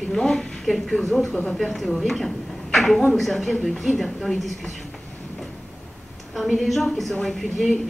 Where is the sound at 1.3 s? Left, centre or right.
Centre.